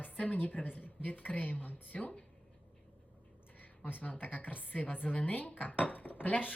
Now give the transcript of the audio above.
Ось це мені привезли. Відкриємо цю. Ось вона така красива, зелененька.